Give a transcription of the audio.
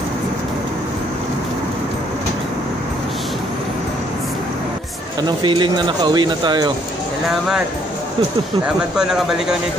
Anong feeling na nakauwi na tayo? Salamat. Salamat po, nakabalik kami.